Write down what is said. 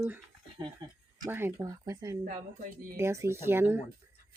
ว่าให้บอกว่าซั่น ตาไม่ค่อยดี เดี๋ยวสีเขียน